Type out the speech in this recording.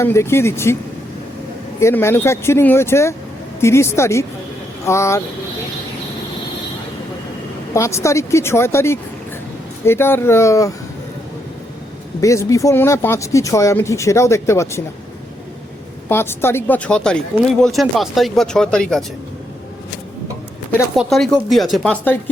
আমি দেখিয়ে দিচ্ছি। এর ম্যানুফ্যাকচারিং হয়েছে 30 তারিখ, আর 5 তারিখ কি 6 তারিখ এটার বেস বিফোর মনে হয় 5 কি 6, আমি ঠিক সেটাও দেখতে পাচ্ছি না। 5 তারিখ বা 6 তারিখ, উনি বলছেন 5 তারিখ বা 6 তারিখ আছে। এটা ক তারিখ অবধি আছে? 5 তারিখ কি?